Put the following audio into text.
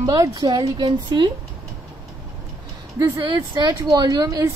Gel, you can see this is stretch volume is.